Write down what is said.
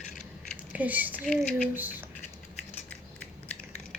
Karıştırıyoruz.